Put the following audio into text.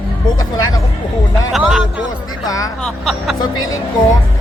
Bukas wala na akong puhunan, maubos, di ba? So feeling ko,